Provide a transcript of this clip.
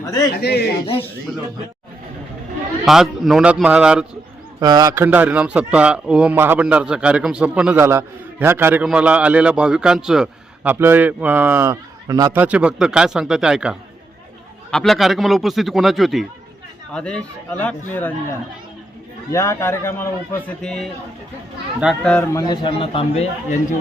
आज नवनाथ महाराज अखंड हरिनाम सप्ताह व महाभंडाराचा कार्यक्रम संपन्न झाला. ह्या कार्यक्रमाला आलेल्या भाविकांचं आपले नाथाचे भक्त काय सांगतात ते ऐका. आपल्या कार्यक्रमाला उपस्थिती कोणाची होती? आदेश अलख निरंजन. या कार्यक्रमाला उपस्थिती डॉक्टर मंगेश अण्णा तांबे यांची.